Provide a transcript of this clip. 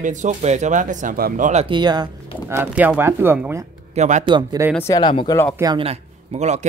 Bên shop về cho bác cái sản phẩm đó là cái keo vá tường các bác nhé. Keo vá tường thì đây nó sẽ là một cái lọ keo như này, một cái lọ keo.